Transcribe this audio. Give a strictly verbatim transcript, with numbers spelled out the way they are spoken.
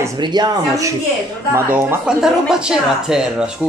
Sbrighiamoci. Siamo indietro, dai. Madonna, ma quanta roba c'era a terra, scusa.